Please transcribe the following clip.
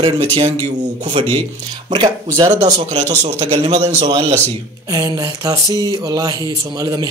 Matiangi uu ku fadhiyey. Marka wasaaraddaas oo kaleeto suurtagalnimada in Soomaali la siiyo? Taasi wallaahi Soomaalida ma.